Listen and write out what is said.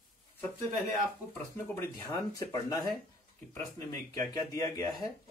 सबसे पहले आपको प्रश्न को बड़े ध्यान से पढ़ना है कि प्रश्न में क्या क्या दिया गया है।